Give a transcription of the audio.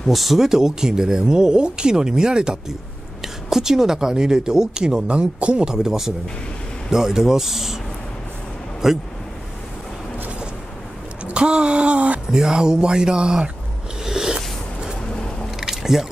もう全て大きいんでね、もう大きいのに見慣れたっていう。口の中に入れて大きいの何個も食べてますよね。では、いただきます。はい。かー。いやー、うまいなー。いや、